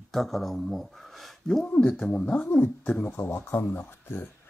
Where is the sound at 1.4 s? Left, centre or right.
Centre.